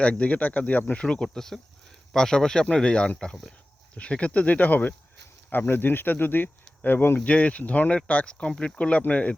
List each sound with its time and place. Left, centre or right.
0.0 s speech: left
1.0 s speech: centre; by 4.9 s left
5.5 s speech: left
7.3 s speech: left